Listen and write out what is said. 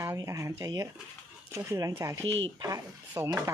านี้อาหารจะเยอะ ก็คือหลังจากที่พระสงฆ์